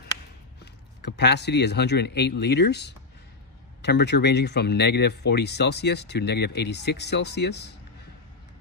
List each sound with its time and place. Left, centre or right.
1.0 s speech: left